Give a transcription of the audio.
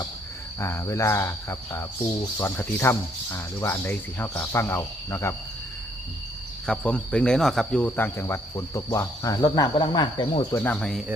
เวลาครับปู่สอนคติธรรมหรือว่าอันใดสิเฮาก็ฟังเอานะครับ ครับผมเป็นไงเนาะครับอยู่ต่างจังหวัดฝนตกบ่รถน้ำกำลังมาแต่โม่เปิดน้ำให้